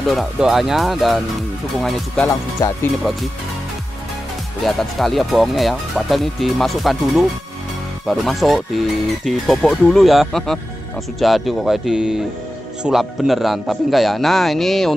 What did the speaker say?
Doanya dan dukungannya juga langsung jadi nih Proji. Kelihatan sekali ya bohongnya ya. Padahal ini dimasukkan dulu baru masuk, dibobok dulu ya. Langsung jadi kok kayak disulap beneran, tapi enggak ya. Nah, ini.